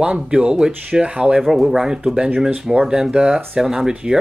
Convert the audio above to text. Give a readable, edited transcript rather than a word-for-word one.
One Duo, which however will run you 2 Benjamins more than the 700